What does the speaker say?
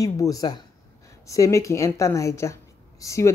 Gboza say make e enter Naija. See where.